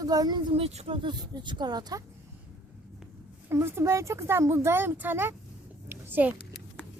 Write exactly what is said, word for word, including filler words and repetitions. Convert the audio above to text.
Gördüğünüz gibi çikolata, sütlü çikolata. Burası böyle çok güzel. Burada bir tane şey.